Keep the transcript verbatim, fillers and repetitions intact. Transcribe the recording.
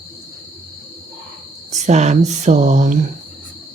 สามสอง